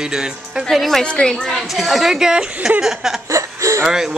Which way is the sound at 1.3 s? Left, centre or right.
Centre.